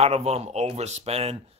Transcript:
Of them overspend.